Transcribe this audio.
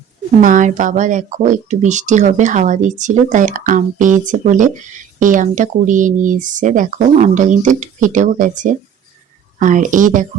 মা আর বাবা দেখো একটু বৃষ্টি হবে, হাওয়া দিচ্ছিল, তাই আম পেয়েছে বলে এই আমটা কুড়িয়ে নিয়ে এসছে। দেখো আমটা কিন্তু একটু ফেটেও গেছে। আর এই দেখো।